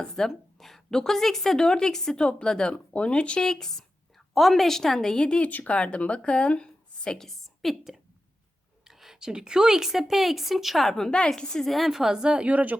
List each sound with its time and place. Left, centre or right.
0.0 s a woman's voice: centre
2.9 s a woman's voice: left
5.4 s speech: left
7.1 s a woman's voice: centre
11.7 s a woman's voice: centre
12.5 s speech: right